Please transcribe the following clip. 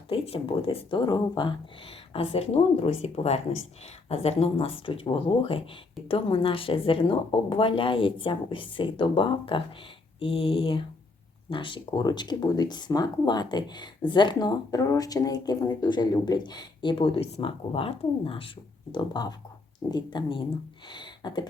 Птиця буде здорова. А зерно, друзі, повернусь, а зерно в нас чуть вологе, і тому наше зерно обваляється в ось цих добавках, і наші курочки будуть смакувати зерно пророщене, яке вони дуже люблять, і будуть смакувати нашу добавку вітаміну. А тепер